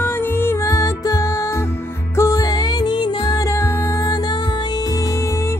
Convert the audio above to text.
にまた声にならない。